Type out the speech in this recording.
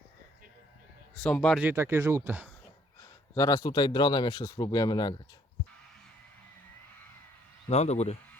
Są bardziej takie żółte. Zaraz tutaj dronem jeszcze spróbujemy nagrać. No, do góry.